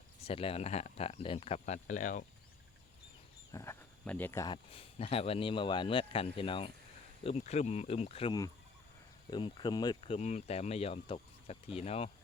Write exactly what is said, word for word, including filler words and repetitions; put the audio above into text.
เสร็จแล้วนะฮะพระเดินกลับวัดไปแล้ว อ่าบรรยากาศนะฮะวันนี้เมื่อวานเมื่อกันพี่น้อง อึมครึมอึมครึม อึมครึมมืดครึมแต่ไม่ยอมตกสักทีเนาะ